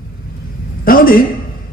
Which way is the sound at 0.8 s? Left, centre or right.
Left.